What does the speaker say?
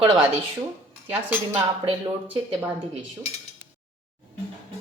ઉકળવા દઈશું. ત્યાં સુધીમાં આપણે લોટ છે તે બાંધી લઈશું.